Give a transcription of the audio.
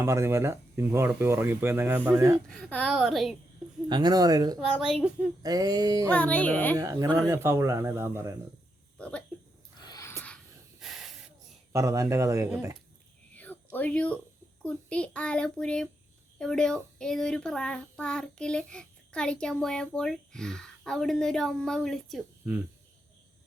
പറഞ്ഞ പോലെ സിംഹം അവിടെ പോയി ഉറങ്ങിപ്പോയി എന്നങ്ങനെ പറഞ്ഞാൽ? ആ, പറയും. അങ്ങനെ പറയരുത്. പറയും. ഏയ്, അങ്ങനെ പറഞ്ഞ ഫൗളാണ് താൻ പറയണത്. പറയും. പറ, തന്റെ കഥ കേൾക്കട്ടെ. ഒരു കുട്ടി ആലപ്പുഴ എവിടെയോ ഏതൊരു പാർക്കിൽ കളിക്കാൻ പോയപ്പോൾ അവിടുന്ന് ഒരു അമ്മ വിളിച്ചു.